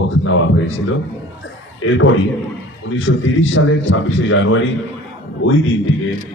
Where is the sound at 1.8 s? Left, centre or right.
Left.